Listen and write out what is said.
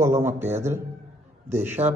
Colar uma pedra, deixar.